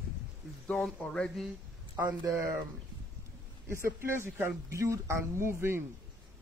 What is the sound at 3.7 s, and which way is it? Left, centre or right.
Speech, right.